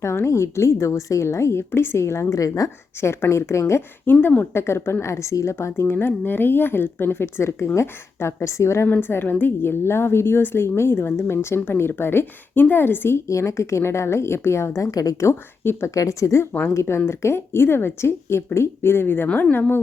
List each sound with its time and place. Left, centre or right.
0.0 s a woman's voice: left
3.0 s speech: left
4.0 s speech: left
8.9 s speech: left
15.3 s speech: left
16.0 s a woman's voice: left